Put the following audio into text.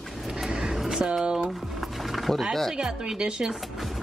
So, What is that? I actually got 3 dishes.